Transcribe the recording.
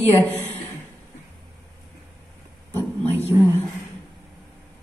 Под мое.